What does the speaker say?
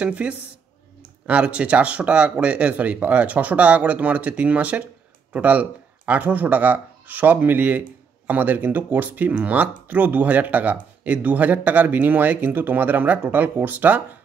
ফিস আর হচ্ছে 400 টাকা করে, সরি, 600 টাকা করে তোমার হচ্ছে 3 মাসের, টোটাল 1800 টাকা। সব মিলিয়ে আমাদের কিন্তু কোর্স ফি মাত্র 2000 টাকা। এই 2000 টাকার বিনিময়ে কিন্তু তোমাদের আমরা টোটাল কোর্সটা।